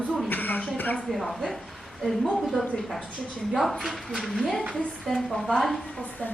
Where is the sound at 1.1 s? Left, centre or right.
Centre.